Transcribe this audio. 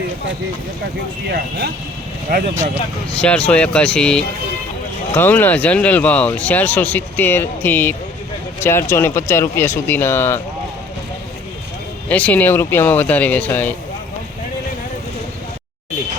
81, 81 રૂપિયા રાજપરા. 481. ઘઉંના જનરલ ભાવ 470થી 450 રૂપિયા સુધીના, 80-90 રૂપિયામાં વધારે વેચાય.